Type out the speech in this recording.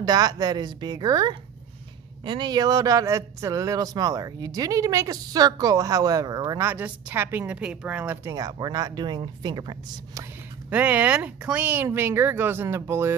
Dot that is bigger and a yellow dot that's a little smaller. You do need to make a circle, however. We're not just tapping the paper and lifting up. We're not doing fingerprints. Then clean finger goes in the blue.